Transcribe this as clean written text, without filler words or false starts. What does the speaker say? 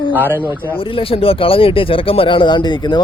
ആരെന്ന് വെച്ചാൽ 1 ലക്ഷം രൂപ കളഞ്ഞു കിട്ടിയ ചെറുക്കന്മാരാണ് താണ്ടി നിൽക്കുന്നത്.